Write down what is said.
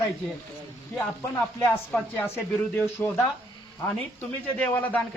करायचे की आपण आपल्या आसपासचे असे बिरुदेव शोधा आणि तुम्ही जे देवाला दान.